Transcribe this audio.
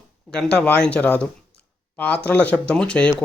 గంట వాయించరాదు. పాత్రల శబ్దము చేయకూడదు.